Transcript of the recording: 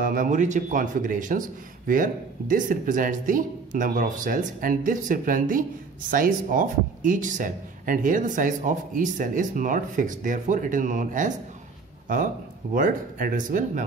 Memory chip configurations, where this represents the number of cells and this represents the size of each cell, and here the size of each cell is not fixed, therefore it is known as a word addressable memory.